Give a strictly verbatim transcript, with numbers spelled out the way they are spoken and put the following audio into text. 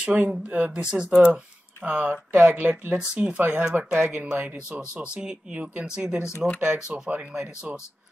Showing uh, this is the uh, tag. Let, let's see if I have a tag in my resource. So see, you can see there is no tag so far in my resource.